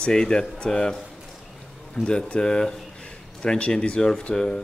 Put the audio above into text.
Say that Trenčín deserved.